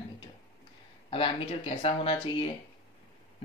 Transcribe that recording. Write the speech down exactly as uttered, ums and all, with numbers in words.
Ammeter. अब ammeter कैसा होना चाहिए?